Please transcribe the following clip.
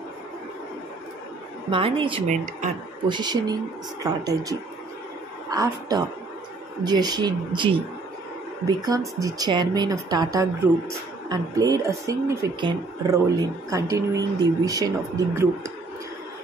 Management and positioning strategy. After Jamsetji becomes the chairman of Tata Groups and played a significant role in continuing the vision of the group.